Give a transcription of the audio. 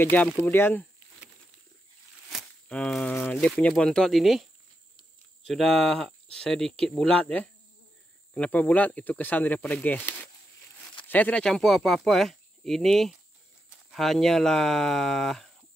Jam kemudian, dia punya bontot ini sudah sedikit bulat ya. Kenapa bulat? Itu kesan daripada gas. Saya tidak campur apa-apa ya. Ini hanyalah